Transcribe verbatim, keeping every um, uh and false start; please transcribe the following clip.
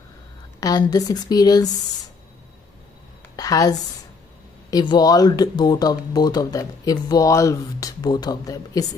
And this experience has evolved both of both of them, evolved both of them. इस।